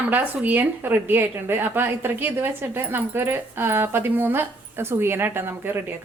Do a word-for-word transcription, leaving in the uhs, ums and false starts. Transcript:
നമ്മുടെ സുഖിയൻ റെഡി ആയിട്ടുണ്ട്. അപ്പോൾ ഇത്രയ്ക്ക് ഇത് വെച്ചിട്ട് നമുക്കൊരു പതിമൂന്ന് സുഖിയനായിട്ടാണ് നമുക്ക് റെഡിയാക്കാം.